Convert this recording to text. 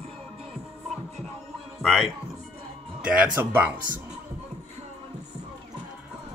Right? That's a bounce.